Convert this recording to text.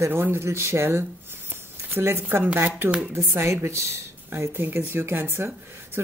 Their own little shell. So let's come back to the side, which I think is you, Cancer. So